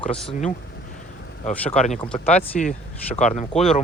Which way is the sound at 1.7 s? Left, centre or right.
Left.